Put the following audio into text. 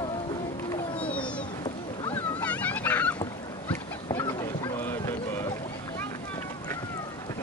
おしまい、バイバイ。